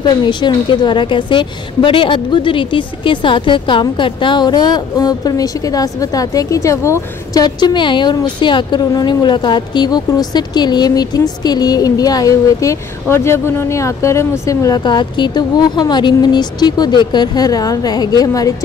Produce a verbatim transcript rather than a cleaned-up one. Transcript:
परमेश्वर उनके द्वारा कैसे बड़े अद्भुत रीति के साथ काम करता। और परमेश्वर के दास बताते हैं कि जब वो चर्च में आए और मुझसे आकर उन्होंने मुलाकात की, वो क्रूसेड के लिए, मीटिंग्स के लिए इंडिया आए हुए थे और जब उन्होंने आकर मुझसे मुलाकात की तो वो हमारी मिनिस्ट्री को देखकर हैरान रह गए, हमारे।